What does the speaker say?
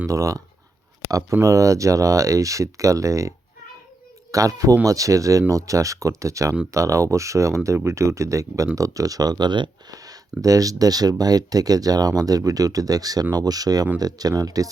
বন্ধুরা, আপনারা যারা এই শীতকালে কার্পু মাছের রেণু চাষ করতে চান তারা অবশ্যই আমাদের ভিডিওটি দেখবেন ধৈর্য সহকারে। দেশ দেশের বাইরে থেকে যারা আমাদের ভিডিওটি দেখছেন অবশ্যই আমাদের চ্যানেলটি।